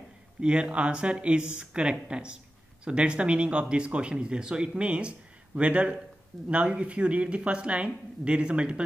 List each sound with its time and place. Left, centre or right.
0.4 s speech: centre